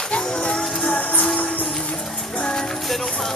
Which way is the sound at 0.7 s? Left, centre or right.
Left.